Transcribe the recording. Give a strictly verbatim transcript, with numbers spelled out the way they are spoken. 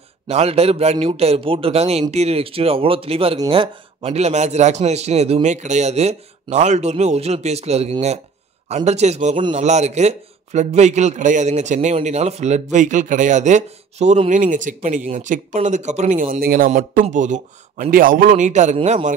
நாலு tyre brand new tyre போட்டிருக்காங்க. Interior exterior அவ்வளோ தெளிவாக இருக்குங்க. வண்டியில் major accident history எதுவுமே கிடையாது. நாலு டோருமே ஒரிஜினல் பேஸ்ட்டில் இருக்குங்க. அண்டர் சேஸ் முதற்கொண்டு நல்லா இருக்குது. ஃப்ளட் வெஹிக்கிள் கிடையாதுங்க. சென்னை வண்டினால ஃப்ளட் வெஹிக்கிள் கிடையாது. ஷோரூம்லேயும் நீங்கள் செக் பண்ணிக்கோங்க. செக் பண்ணதுக்கப்புறம் நீங்கள் வந்தீங்கன்னா மட்டும் போதும். வண்டி அவ்வளோ நீட்டாக இருக்குங்க.